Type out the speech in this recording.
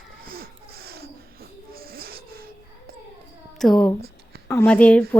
তো আমাদের।